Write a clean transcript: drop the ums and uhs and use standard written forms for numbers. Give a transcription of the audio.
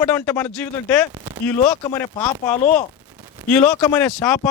అంటే మన జీవితం అంటే ఈ లోకమనే పాపాలు, ఈ లోకమనే శాపాలు.